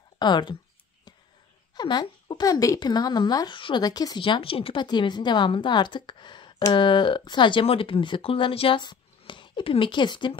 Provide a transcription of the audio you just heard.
Ördüm. Hemen bu pembe ipimi hanımlar şurada keseceğim. Çünkü patiğimizin devamında artık sadece mor ipimizi kullanacağız. İpimi kestim.